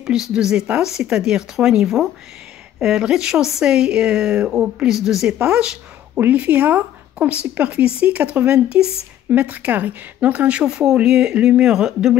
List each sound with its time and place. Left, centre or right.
0.0 s speech: centre
6.1 s speech: right